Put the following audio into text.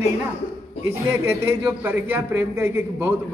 नहीं ना, इसलिए कहते हैं जो परकीया प्रेम का एक बहुत।